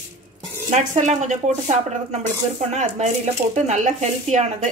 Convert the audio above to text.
Nuts எல்லாம் கொஞ்சம் போட்டு சாப்பிட்றதுக்கு நம்மளுக்கு விருப்பம்னா அது மாதிரிலாம் போட்டு நல்லா ஹெல்த்தியானது.